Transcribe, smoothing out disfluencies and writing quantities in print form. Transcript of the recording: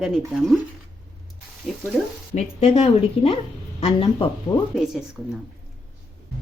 మగ్గనిద్దాము. ఇప్పుడు మెత్తగా ఉడికిన అన్నం పప్పు వేసేసుకుందాం.